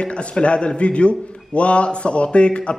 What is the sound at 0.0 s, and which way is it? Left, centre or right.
A man's voice, left.